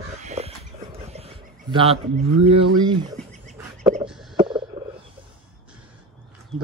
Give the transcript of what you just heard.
That really